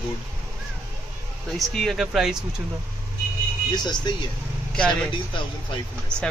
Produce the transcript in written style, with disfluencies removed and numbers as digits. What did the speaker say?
तो इसकी अगर प्राइस पूछूं तो? ये सस्ते ही है। क्या? 17,500।